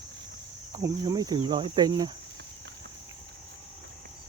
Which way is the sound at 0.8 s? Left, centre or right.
Centre.